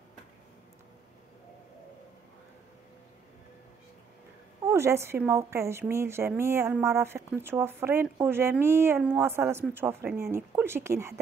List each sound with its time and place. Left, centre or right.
4.6 s speech: centre